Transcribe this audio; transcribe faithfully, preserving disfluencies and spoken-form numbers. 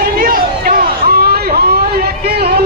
হায় হায়।